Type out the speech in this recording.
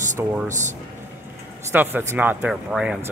Stores. Stuff that's not their brands.